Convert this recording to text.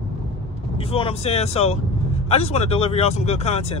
You feel what I'm saying? So I just want to deliver y'all some good content.